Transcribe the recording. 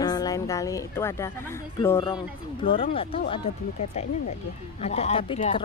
Lain kali itu ada blorong. Blorong nggak tahu ada bulu keteknya nggak dia? Ada, tapi